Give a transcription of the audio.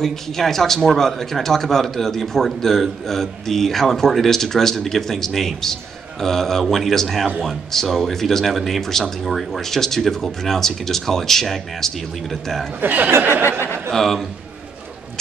Can I talk some more about? Can I talk about how important it is to Dresden to give things names when he doesn't have one? So if he doesn't have a name for something, or it's just too difficult to pronounce, he can just call it Shagnasty and leave it at that.